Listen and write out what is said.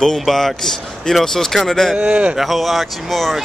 Boombox, you know, so it's kind of that whole oxymoron.